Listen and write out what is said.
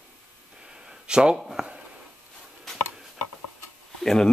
So, in a